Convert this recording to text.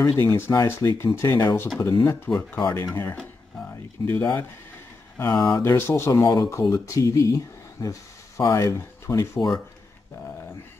Everything is nicely contained. I also put a network card in here. You can do that. There's also a model called the TV, the 524.